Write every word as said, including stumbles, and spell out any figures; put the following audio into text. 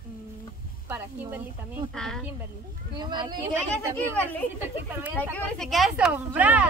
Para Kimberly también. Ah. Kimberly. Kimberly. ¿Quién es Kimberly? La Kimberly se queda asombrada.